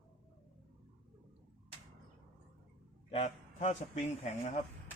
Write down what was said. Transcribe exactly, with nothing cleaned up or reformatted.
จากถ้าสปริงแข็งนะครับ